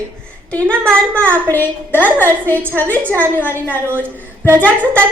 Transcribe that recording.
તેના માનમાં આપણે દર વર્ષે 26 જાન્યુઆરીના રોજ પ્રજાસત્તાક.